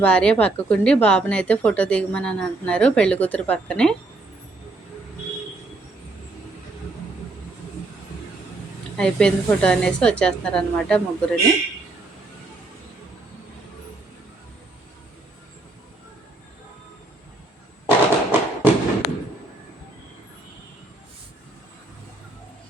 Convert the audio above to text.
భార్య పక్కకుండి బాబునైతే ఫోటో దిగమని అని అంటున్నారు పెళ్లి కూతురు పక్కనే. అయిపోయింది ఫోటో అనేసి వచ్చేస్తున్నారు అనమాట ముగ్గురిని.